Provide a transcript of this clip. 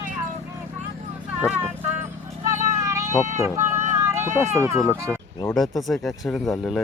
कर, स्टॉप कर. कुठं असतं का तुझं लक्ष? एवढ्यातच एक ॲक्सिडेंट झालेला आहे.